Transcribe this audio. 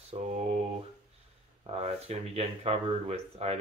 So it's going to be getting covered with either